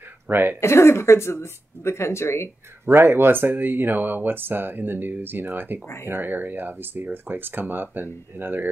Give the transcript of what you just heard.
Right. In other parts of the country. Right. Well, it's, you know, what's in the news, you know, I think in our area, obviously earthquakes come up, and in other